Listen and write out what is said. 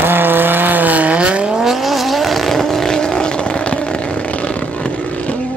(no speech)